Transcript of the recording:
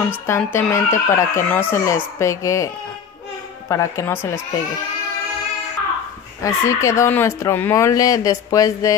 Constantemente para que no se les pegue, Así quedó nuestro mole después de